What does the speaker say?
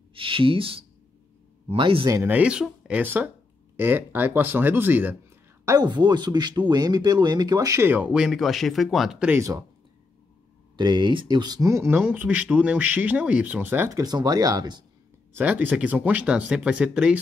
X mais N, não é isso? Essa é a equação reduzida. Aí eu vou e substituo o M pelo M que eu achei, ó. O M que eu achei foi quanto? 3, ó. 3. Eu não substituo nem o X nem o Y, certo? Porque eles são variáveis, certo? Isso aqui são constantes, sempre vai ser 3,